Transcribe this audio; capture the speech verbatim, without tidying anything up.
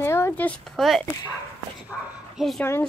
Now I just put his Jordans.